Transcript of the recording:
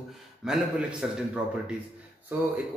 manipulate certain properties. So एक.